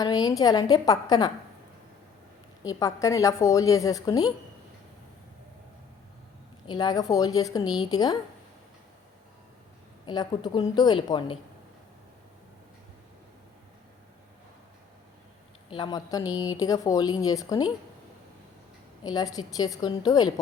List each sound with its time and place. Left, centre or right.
0.0 s a woman's voice: centre
2.6 s a woman's voice: centre
6.7 s a woman's voice: centre
10.1 s a woman's voice: centre
15.7 s a woman's voice: centre
19.0 s a woman's voice: centre